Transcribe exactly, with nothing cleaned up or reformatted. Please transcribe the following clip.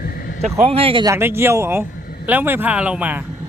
เจะของให้ก็อยากได้เกี่ยวเอาแล้วไม่พาเรามา